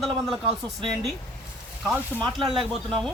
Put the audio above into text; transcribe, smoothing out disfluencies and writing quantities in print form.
వందల వందల కాల్స్ వస్తున్నాయండి. కాల్స్ మాట్లాడలేకపోతున్నాము.